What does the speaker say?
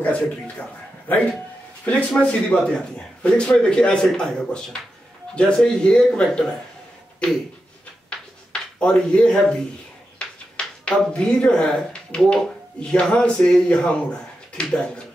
कैसे ट्रीट करना है, राइट। फिजिक्स में सीधी बातें आती हैं। फिजिक्स में देखिए ऐसे आएगा क्वेश्चन, जैसे ये एक वेक्टर है ए और ये है बी। अब बी जो है वो यहां से यहां मुड़ा है थीटा एंगल।